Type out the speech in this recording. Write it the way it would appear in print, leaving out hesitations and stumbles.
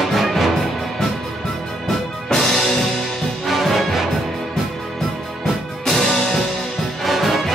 (no speech)